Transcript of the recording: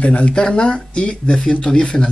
En alterna y de 110 en